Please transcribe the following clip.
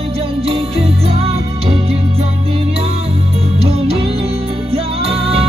Janji kita mungkin takdir yang meminta.